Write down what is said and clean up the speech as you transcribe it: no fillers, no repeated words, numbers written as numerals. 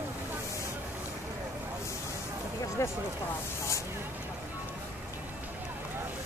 Perché adesso lo faccio.